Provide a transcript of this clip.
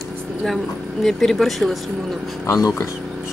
Да, я переборщила с лимоном. А ну-ка.